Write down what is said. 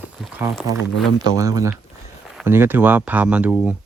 ข้าวพ่อผมก็เริ่มโตแล้วทุกคนนะ วันนี้ก็ถือว่าพามาดู